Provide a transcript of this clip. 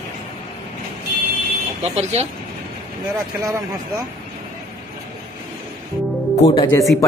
आपका परिचय? मेरा खिलाराम हंसदा। कोटा जैसी।